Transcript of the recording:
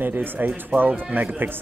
It is a 12 megapixel.